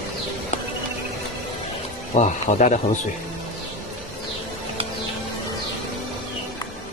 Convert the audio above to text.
哇，好大的洪水！